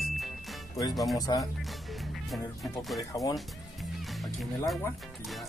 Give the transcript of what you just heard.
Pues vamos a poner un poco de jabón aquí en el agua, que ya